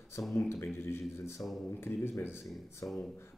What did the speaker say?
São muito bem dirigidos, eles são incríveis mesmo, assim. São